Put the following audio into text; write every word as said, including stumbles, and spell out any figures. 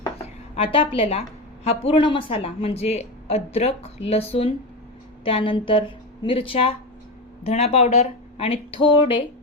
आता आपल्याला हा पूर्ण मसाला म्हणजे अद्रक, लसूण, त्यानंतर मिरच्या, धणा पावडर आणि थोडे.